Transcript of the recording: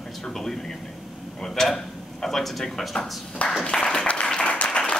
Thanks for believing in me. And with that, I'd like to take questions.